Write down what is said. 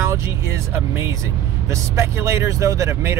Technology is amazing. The speculators, though, that have made